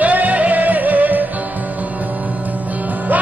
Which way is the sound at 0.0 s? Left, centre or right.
Right.